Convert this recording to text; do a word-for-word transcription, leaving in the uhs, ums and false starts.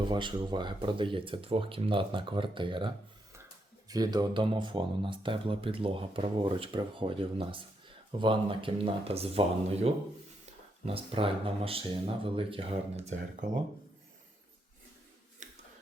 До вашої уваги продається двохкімнатна квартира. Відеодомофон, у нас тепла підлога, праворуч при вході у нас ванна кімната з ванною. У нас пральна машина, велике гарне дзеркало.